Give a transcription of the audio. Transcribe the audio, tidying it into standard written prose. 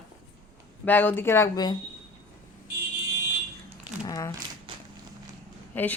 Bag ওদিকে রাখবে। হ্যাঁ। এই।